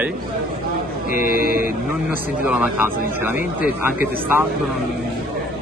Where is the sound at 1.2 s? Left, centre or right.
Left.